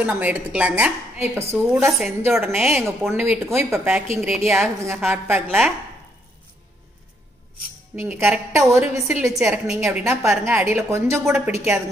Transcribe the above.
நம்ம எடுத்துக்கலாங்க. இப்போ சூடாக செஞ்ச உடனே எங்கள் பொண்ணு வீட்டுக்கும் இப்போ பேக்கிங் ரெடி ஆகுதுங்க. ஹாட் பேக்கில் நீங்கள் கரெக்டாக ஒரு விசில் வச்சு இறக்குனீங்க அப்படின்னா பாருங்கள், அடியில் கொஞ்சம் கூட பிடிக்காதுங்க.